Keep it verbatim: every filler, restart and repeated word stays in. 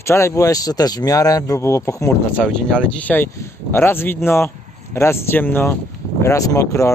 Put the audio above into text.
Wczoraj było jeszcze też w miarę, bo było pochmurno cały dzień, ale dzisiaj raz widno, raz ciemno, raz mokro.